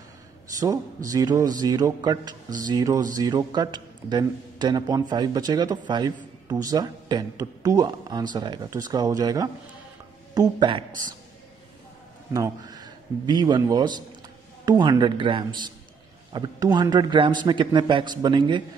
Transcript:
So 0 0 cut, 0 0 cut, then 10 upon 5 बचेगा, तो 5 2 ज़ा 10, तो 2 आंसर आएगा, तो इसका हो जाएगा 2 packs. Now B1 was 200 grams. अब 200 ग्राम्स में कितने पैक्स बनेंगे?